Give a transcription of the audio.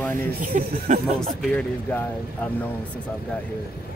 Funnest, most spirited guy I've known since I've got here.